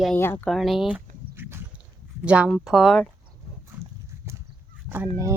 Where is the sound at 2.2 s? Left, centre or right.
Centre.